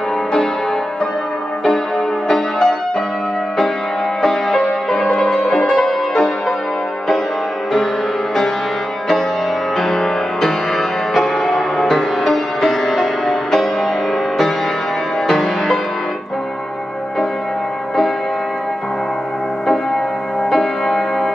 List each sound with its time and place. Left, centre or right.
2.2 s music: centre
4.2 s music: centre
9.8 s music: centre
15.2 s music: centre
20.4 s music: centre